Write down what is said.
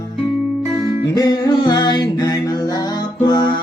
မင်းလိုက်နိုင်မလားကွာ။